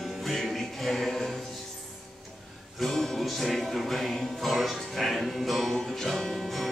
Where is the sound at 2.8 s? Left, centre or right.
Centre.